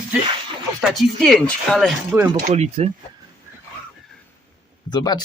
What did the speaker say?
W postaci zdjęć, ale byłem w okolicy. Zobaczcie.